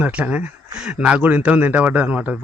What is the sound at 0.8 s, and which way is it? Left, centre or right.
Speech, centre.